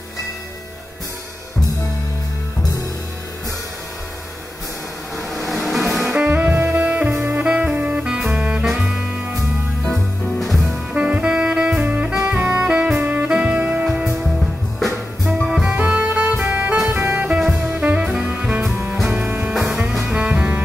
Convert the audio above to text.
(no speech)